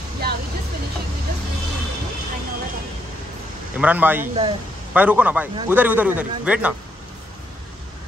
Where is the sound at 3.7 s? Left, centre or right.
Centre.